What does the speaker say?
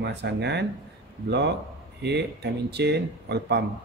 Pemasangan blok, head, timing chain, oil pump.